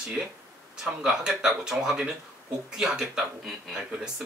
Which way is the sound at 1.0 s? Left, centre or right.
Centre.